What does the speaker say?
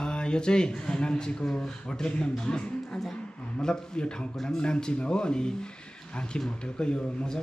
यो चाहिँ नाम्चीको होटलको नाम भन्नु? हजुर। मतलब यो ठाउँको नाम नाम्चीमा हो। अनि हाङखिम होटलको यो मजा।